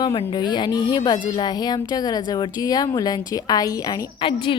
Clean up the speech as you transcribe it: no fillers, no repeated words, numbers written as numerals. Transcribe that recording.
मंडळी. आणि हे बाजूला आहे आमच्या घराजवळची या मुलांची आई आणि आजी.